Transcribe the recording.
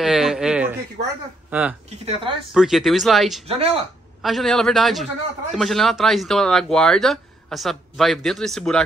E por que que guarda? O que que tem atrás? Porque tem um slide. Janela! A janela, verdade. Tem uma janela atrás. Tem uma janela atrás, então ela guarda, essa vai dentro desse buraco.